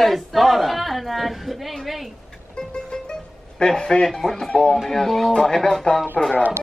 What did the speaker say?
Tora! Sacanagem. Vem, vem. Perfeito, muito bom, meninas. Estão arrebentando o programa.